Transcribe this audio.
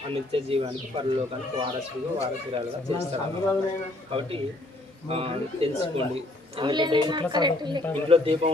ఆ నిత్య జీవానికి పరలోకానికి వారసులుగా వారసురాలుగా చేస్తాడు. కాబట్టి తెలుసుకోండి. ఎందుకంటే ఇంట్లో దీపం.